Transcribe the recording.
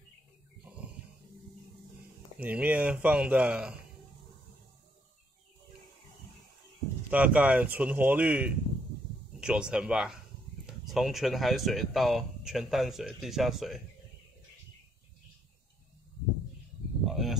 里面放的大概存活率90%吧，从全海水到全淡水、地下水。因为。